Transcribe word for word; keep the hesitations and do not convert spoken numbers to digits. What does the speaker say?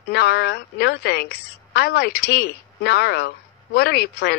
Nara, no thanks. I like tea. Naro, what are you planning?